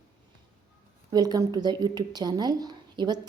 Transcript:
Welcome to the YouTube channel. ಇವತ್ತು.